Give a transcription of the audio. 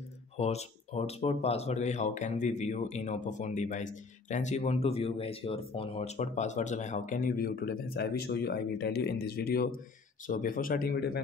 Hotspot password guys, how can we view in Oppo phone device? Friends, you want to view guys your phone hotspot password, so how can you view today friends? I will show you, I will tell you in this video. So before starting video friends,